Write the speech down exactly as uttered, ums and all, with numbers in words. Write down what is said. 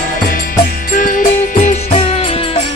Hare Krishna.